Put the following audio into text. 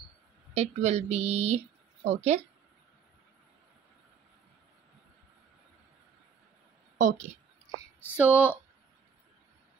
It will be okay. Okay, so